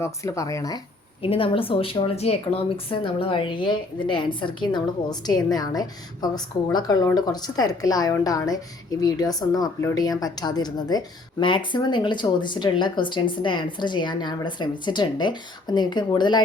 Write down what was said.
ബോക്സിൽ പറയണേ. ഇനി നമ്മൾ സോഷ്യോളജി, എക്കണോമിക്സ് നമ്മൾ വഴിയെ ഇതിന്റെ ആൻസർ കീ നമ്മൾ പോസ്റ്റ് ചെയ്യുന്നതാണ്. അപ്പോൾ സ്കൂളൊക്കെ ഉള്ളതുകൊണ്ട് കുറച്ച് തിരക്കിലായതുകൊണ്ടാണ് ഈ വീഡിയോസൊന്നും അപ്ലോഡ് ചെയ്യാൻ പറ്റാതിരുന്നത്. മാക്സിമം നിങ്ങൾ ചോദിച്ചിട്ടുള്ള ക്വസ്റ്റ്യൻസിന്റെ ആൻസർ ചെയ്യാൻ ഞാൻ ഇവിടെ ശ്രമിച്ചിട്ടുണ്ട്. അപ്പോൾ നിങ്ങൾക്ക് കൂടുതലായിട്ട്